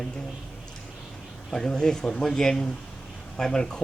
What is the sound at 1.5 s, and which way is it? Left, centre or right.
Speech, centre.